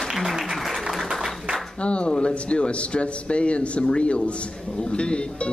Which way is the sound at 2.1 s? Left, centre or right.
Left.